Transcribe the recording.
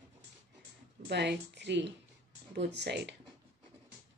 by 3 both side.